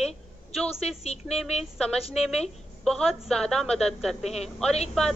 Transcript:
जो उसे सीखने में, समझने में बहुत ज़्यादा मदद करते हैं। और एक बात।